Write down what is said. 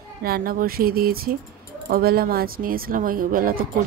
রান্না বসিয়ে দিয়েছি। ওবেলা মাছ নিয়েছিলাম, ওই বেলা তো।